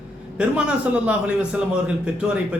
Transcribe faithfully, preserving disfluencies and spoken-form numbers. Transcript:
பெருமானார் ஸல்லல்லாஹு அலைஹி வஸல்லம் அவர்கள் பெற்றோரை பற்றி.